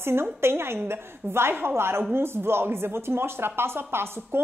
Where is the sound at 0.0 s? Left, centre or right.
Right.